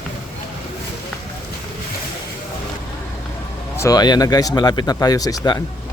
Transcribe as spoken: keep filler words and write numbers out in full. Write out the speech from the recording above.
So ayan na guys, malapit na tayo sa isdaan.